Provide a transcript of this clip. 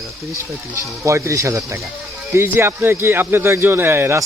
30-35 হাজার। 35,000 টাকা। তো এই যে আপনি তো একজন।